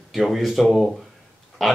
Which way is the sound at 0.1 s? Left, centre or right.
Centre.